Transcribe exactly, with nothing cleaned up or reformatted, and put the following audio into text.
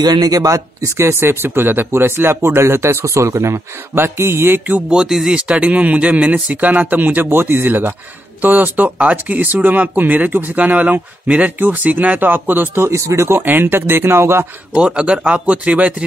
बिगड़ने के बाद इसके शेप शिफ्ट हो जाता है पूरा, इसलिए आपको डर लगता है इसको सोल्व करने में। बाकी ये क्यूब बहुत ईजी, स्टार्टिंग में मुझे मैंने सीखा ना तब मुझे बहुत ईजी लगा। तो दोस्तों आज की इस वीडियो में आपको मिरर क्यूब सिखाने वाला हूँ। मिरर क्यूब सीखना है तो आपको दोस्तों इस वीडियो को एंड तक देखना होगा। और अगर आपको three by three.